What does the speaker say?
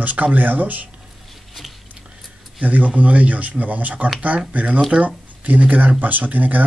Los cableados. Ya digo que uno de ellos lo vamos a cortar, pero el otro tiene que dar paso, tiene que dar.